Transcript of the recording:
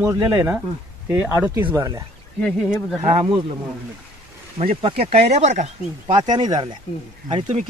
मोजलेलं आहे ना, ते 38 भरल्या. हे हे हे हा, मोजलं मोजलं, म्हणजे पक्क्या कैऱ्या बरं का, पात्या नाही धरल्या. आणि तुम्ही.